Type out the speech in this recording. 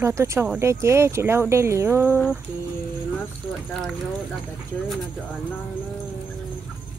Lo tôi cho đây chế chỉ lâu đây liu. Thì nó sụt đó vô đó cả chơi nó cho nó.